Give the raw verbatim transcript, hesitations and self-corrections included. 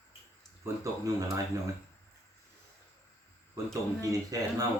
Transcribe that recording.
ฝนตกยุงกับลายพี่น้องเอ้ย ฝนตกเมื่อกี้นี่แช่เมา